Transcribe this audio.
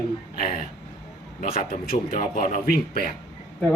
เนาะครับท่านผู้ชมแต่ว่าพอเนาะวิ่ง8